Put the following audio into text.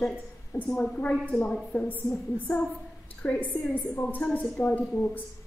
And to my great delight, Phil Smith himself, to create a series of alternative guided walks.